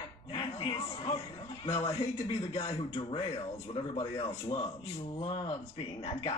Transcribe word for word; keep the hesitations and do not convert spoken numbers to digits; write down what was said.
That is so. Now, I hate to be the guy who derails what everybody else loves. He loves being that guy.